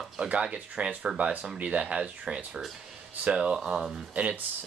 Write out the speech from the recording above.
A guy gets transferred by somebody that has transferred. So, and it's